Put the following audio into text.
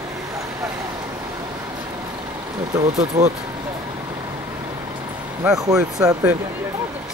Это вот тут вот находится отель.